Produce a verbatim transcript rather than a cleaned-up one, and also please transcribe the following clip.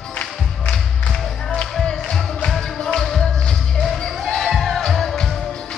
Our friends talk about you all it does is just tear me down.